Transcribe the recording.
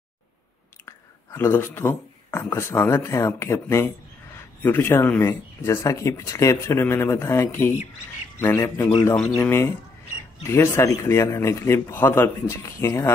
Hello दोस्तों, आपका स्वागत है आपके अपने YouTube channel में। जैसा कि पिछले एपिसोड में मैंने बताया कि मैंने अपने गुलदाउदी में ढेर सारी कलियां लाने के लिए बहुत बार पिंचिंग किए हैं।